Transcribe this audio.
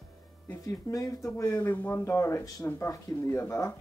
If you've moved the wheel in one direction and back in the other,